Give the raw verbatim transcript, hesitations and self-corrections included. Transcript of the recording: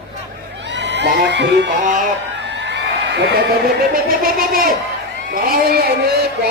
बाप रे बाप, काय आणि.